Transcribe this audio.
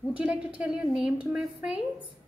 Would you like to tell your name to my friends?